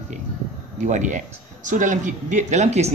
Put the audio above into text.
Okay. Dy dx. So dalam kes.